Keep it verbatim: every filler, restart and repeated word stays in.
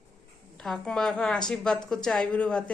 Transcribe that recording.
ঠাকুমা এখন আশীর্বাদ করছে আইবুড়ো ভাতে।